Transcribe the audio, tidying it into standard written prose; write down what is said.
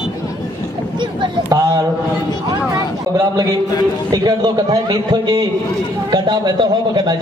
और प्रोग्राम लगी टिकट दो कथा नीत खोज कटाव एतोहब कना।